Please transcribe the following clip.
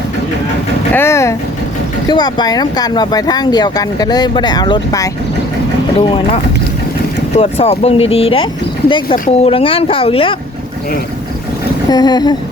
คือว่าไปนำกัน ว่าไปทางเดียวกัน ก็เลยบ่ได้เอารถไป ดูเนาะ ตรวจสอบเบิ่งดีๆ เด้ เด็กตะปูแล้วงานเข้าอีกแล้ว